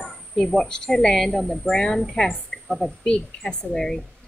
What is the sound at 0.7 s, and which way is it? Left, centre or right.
A woman's voice, centre.